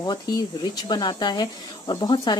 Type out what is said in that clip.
बहुत ही रिच बनाता है और बहुत सारे।